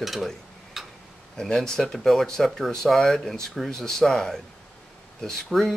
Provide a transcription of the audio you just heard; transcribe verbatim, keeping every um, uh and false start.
And then set the bell acceptor aside and screws aside. The screws